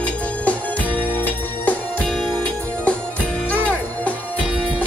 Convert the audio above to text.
Hey!